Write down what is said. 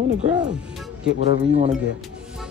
Want to grab. Get whatever you want to get.